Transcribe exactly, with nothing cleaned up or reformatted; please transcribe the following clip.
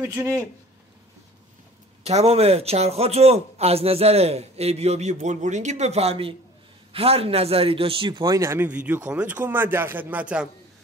می‌تونی تمام چرخاتو از نظر عیب‌یابی بلبرینگی بفهمی. هر نظری داشتی پایین همین ویدیو کامنت کن، من در خدمتم.